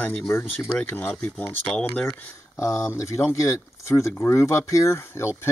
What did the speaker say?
The emergency brake, and a lot of people install them there. If you don't get it through the groove up here, it'll